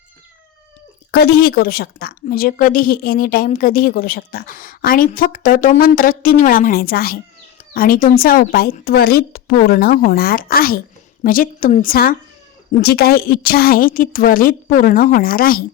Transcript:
कधीही करू शकता, म्हणजे कधीही, एनी टाईम कधीही करू शकता. आणि फक्त तो मंत्र 3 वेळा म्हणायचा आहे आणि तुमचा उपाय त्वरित पूर्ण होणार आहे. म्हणजे तुमचा जी काही इच्छा आहे ती त्वरित पूर्ण होणार आहे.